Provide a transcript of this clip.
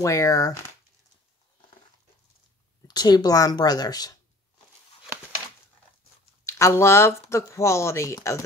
Two Blind Brothers. I love the quality of